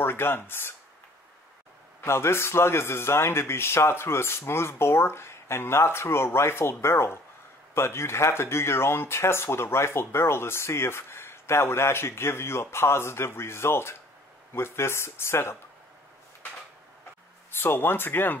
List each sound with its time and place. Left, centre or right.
0.0 s speech: left
2.0 s speech: left
17.5 s speech: left